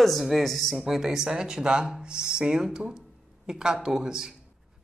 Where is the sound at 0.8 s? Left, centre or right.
Centre.